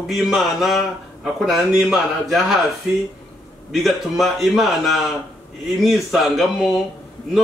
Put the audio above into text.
Bw'Imana, akorana n'Imana bya hafi, bigatuma Imana imwisangamo.